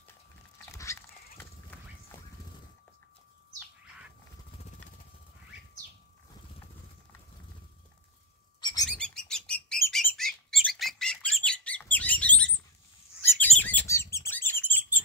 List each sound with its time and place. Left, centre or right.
0.7 s a sound: centre
8.5 s bird: centre
8.8 s bird: centre
13.6 s bird: centre